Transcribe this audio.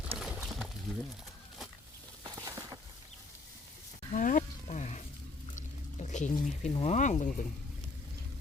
ฮัดป่า ปลาเข็งนี่พี่น้องเบิ่งเบิ่ง